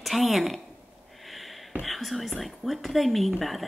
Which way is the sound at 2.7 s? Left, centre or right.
Centre.